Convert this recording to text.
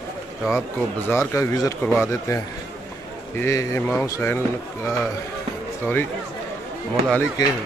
तो आपको बाज़ार का विज़िट करवा देते हैं। ये इमाम हुसैन, सॉरी, मौला अली के।